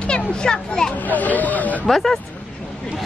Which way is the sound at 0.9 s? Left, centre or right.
Left.